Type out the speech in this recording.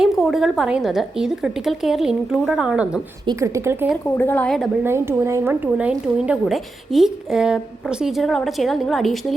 കോഡുകൾ പറയുന്നത് ഇത് ക്രിട്ടിക്കൽ കെയറിൽ ഇൻക്ലൂഡഡ് ആണെന്നും ഈ ക്രിട്ടിക്കൽ കെയർ കോഡുകളായ 99291, 292-ൻ്റെ കൂടെ ഈ പ്രൊസീജിയറുകൾ അവിടെ ചെയ്താൽ നിങ്ങൾ അഡീഷണലി.